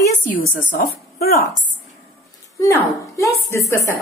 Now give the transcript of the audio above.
Various uses of rocks. Now, let's discuss about